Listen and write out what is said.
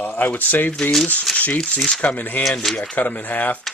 I would save these sheets. These come in handy. I cut them in half.